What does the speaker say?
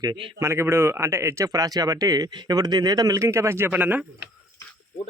Okay. మనకి ఇప్పుడు అంటే హెచ్ఎఫ్ క్రాస్ కాబట్టి ఇప్పుడు దీని అయితే మిల్కింగ్ కెపాసిటీ చెప్పండి అన్న.